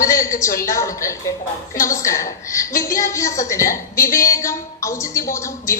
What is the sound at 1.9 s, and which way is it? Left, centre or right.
A woman's voice, centre.